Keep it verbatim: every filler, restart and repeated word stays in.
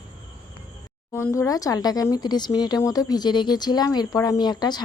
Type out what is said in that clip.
বন্ধুরা, চালটাকে আমি তিরিশ মিনিটের মতো ভিজে রেখেছিলাম। এরপর আমি একটা